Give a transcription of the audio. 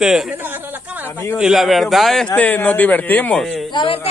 Y la verdad, nos divertimos. La verdad.